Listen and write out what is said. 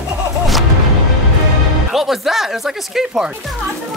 What was that? It was like a skate park.